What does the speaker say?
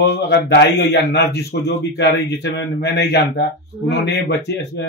अगर दाई या नर्स जिसको जो भी कह रही, जिसे मैं नहीं जानता, उन्होंने बच्चे।